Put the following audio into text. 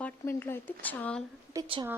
అపార్ట్మెంట్లో అయితే చాలా అంటే చాలా.